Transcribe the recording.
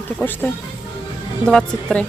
Скільки коштує? 23.